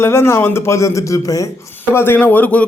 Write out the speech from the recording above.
நான் வந்து பகுதி வந்துட்டு இருப்பேன். பார்த்தீங்கன்னா ஒரு